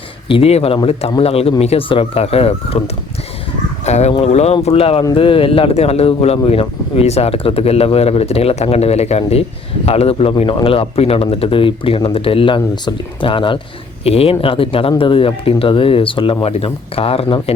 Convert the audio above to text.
இதே பழமொழி தமிழர்களுக்கு மிக சிறப்பாக பொருந்தும். உங்களுக்கு உலகம் ஃபுல்லாக வந்து எல்லா இடத்தையும் அழுது புலம்புவினம். வீசா எடுக்கிறதுக்கு இல்லை வேறு பிரச்சனைகள் தங்கண்ட வேலைக்காண்டி அழுது புலம்பினோம். எங்களுக்கு அப்படி நடந்துட்டுது இப்படி நடந்துட்டு எல்லாம் சொல்லி. ஆனால் ஏன் அது நடந்தது அப்படின்றது சொல்ல மாட்டினோம். காரணம்.